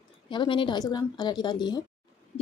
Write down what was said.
यहाँ पर मैंने 250 ग्राम अरहर की दाल ली है।